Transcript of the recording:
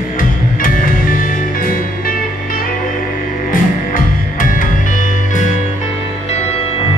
(no speech)